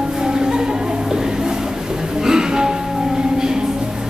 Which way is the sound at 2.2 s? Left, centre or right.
Centre.